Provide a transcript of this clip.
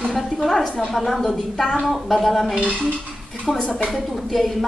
In particolare stiamo parlando di Tano Badalamenti, che come sapete tutti è il